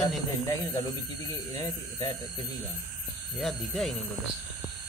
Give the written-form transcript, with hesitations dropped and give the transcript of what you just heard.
නෑ කියන ගලෝ පිච්චි දිගේ එනවා ඇති රෑට 100 ගාන. එයා දිගයි නේ ගොඩ.